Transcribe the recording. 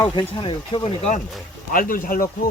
괜찮아요. 키워보니까 알도 잘 넣고.